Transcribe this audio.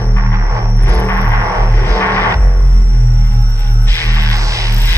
(no speech)